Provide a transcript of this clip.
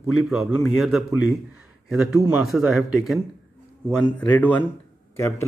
Pulley problem. Here the pulley, here the two masses I have taken, one red one, capital.